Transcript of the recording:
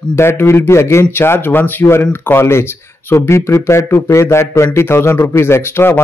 That will be again charged once you are in college. So be prepared to pay that 20,000 rupees extra.